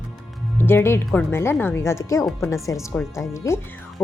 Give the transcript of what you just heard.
ಜರಡಿ ಇಟ್ಕೊಂಡ್ಮೇಲೆ ನಾವೀಗ ಅದಕ್ಕೆ ಉಪ್ಪನ್ನು ಸೇರಿಸ್ಕೊಳ್ತಾ ಇದ್ದೀವಿ.